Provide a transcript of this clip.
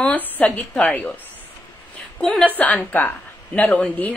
Sagittarius. Kung nasaan ka, naroon din.